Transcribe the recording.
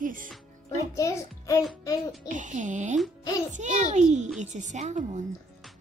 This. What is and eat. And Sally. It's a salmon.